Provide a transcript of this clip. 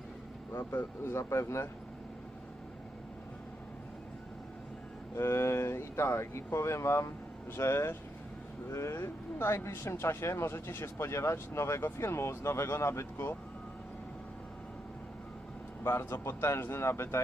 Zapewne. I tak, i powiem wam, że w najbliższym czasie możecie się spodziewać nowego filmu z nowego nabytku. Bardzo potężny nabytek.